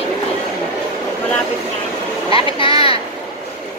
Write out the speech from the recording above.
Malapit na. Lapit na.